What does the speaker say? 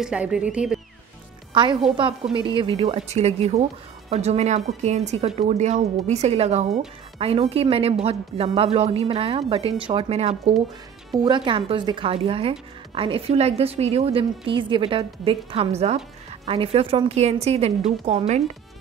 Library थी। I hope आपको मेरी ये वीडियो अच्छी लगी हो और जो मैंने आपको KNC का टूर दिया हो वो भी सही लगा हो। I know कि मैंने बहुत लंबा व्लॉग नहीं बनाया, but in short मैंने आपको पूरा कैंपस दिखा दिया है। And if you like this video then please give it a big thumbs up, and if you are from KNC then do comment.